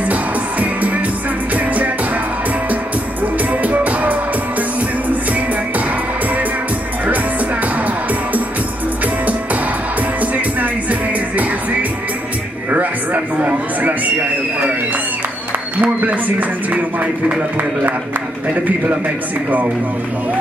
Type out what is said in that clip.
Sing nice and easy, you see? Rasta no, Selassie I the first. More blessings unto you, my people of Puebla and the people of Mexico.